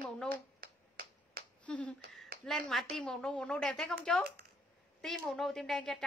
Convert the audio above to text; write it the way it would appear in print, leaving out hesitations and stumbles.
Màu nu. Lên mã tim màu nu, màu nu đẹp thế không chú? Tim màu nu, tim đen cho.